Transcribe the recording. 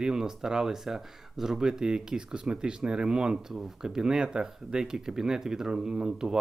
Рівно старалися зробити якийсь косметичний ремонт в кабінетах, деякі кабінети відремонтували.